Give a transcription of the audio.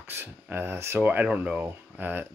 So I don't know.